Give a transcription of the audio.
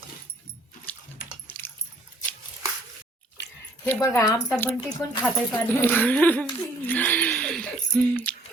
हे बघा, आमचा बंटी पण खातोय पाणीपुरी.